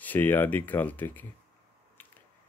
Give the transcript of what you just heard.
সেই আদিকাল থেকে।